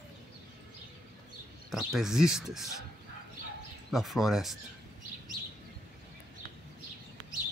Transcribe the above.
Trapezistas da floresta.